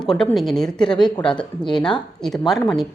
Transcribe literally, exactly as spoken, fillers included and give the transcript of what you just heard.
கொண்டும் நீங்கள் நிறுத்திடவே கூடாது. ஏன்னா இது மாதிரி நம்ம.